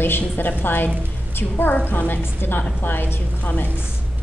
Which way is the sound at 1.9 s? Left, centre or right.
Left.